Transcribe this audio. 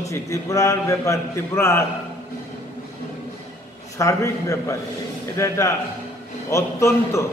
ত্রিপুরার ব্যাপার, ত্রিপুরার সার্বিক ব্যাপারে এটা একটা অত্যন্ত।